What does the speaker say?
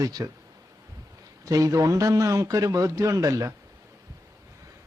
പക്ഷേ ഇതുണ്ടെന്ന് നമുക്കൊരു ബോധ്യമുണ്ടല്ലോ.